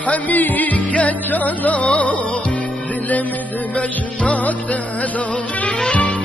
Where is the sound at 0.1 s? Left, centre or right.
Left.